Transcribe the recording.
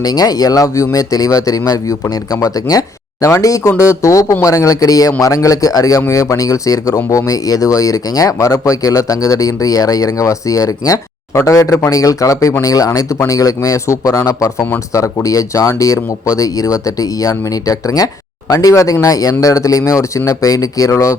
வண்டிங்க. எல்லா வியூமே தெளிவாக தெரியுமா வியூ பண்ணியிருக்கேன் பார்த்துக்குங்க. இந்த வண்டியை கொண்டு தோப்பு மரங்களுக்கிடையே மரங்களுக்கு அருகாமையே பணிகள் செய்யறதுக்கு ரொம்பவுமே எதுவாக இருக்குங்க. வரப்பாக்கையில் தங்குதடையின்றி ஏற இறங்க வசதியாக இருக்குங்க. ரொட்டவேட்டர் பணிகள், கலப்பை பணிகள் அனைத்து பணிகளுக்குமே சூப்பரான பர்ஃபார்மன்ஸ் தரக்கூடிய John Deere 3028 Ian mini டிராக்டருங்க. வண்டி பார்த்தீங்கன்னா எந்த இடத்துலையுமே ஒரு சின்ன பெயிண்ட் கீறலோ.